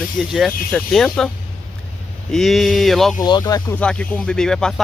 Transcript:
Aqui é GF70. E logo logo vai cruzar aqui com o BB, vai passar.